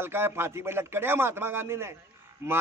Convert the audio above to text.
का है, फांसी पे लटकड़े महात्मा गांधी ने।